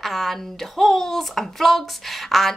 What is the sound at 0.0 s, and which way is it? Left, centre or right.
A woman's voice, centre.